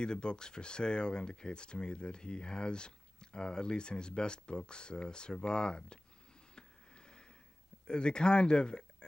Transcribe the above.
The books for sale indicates to me that he has, at least in his best books, survived. The kind of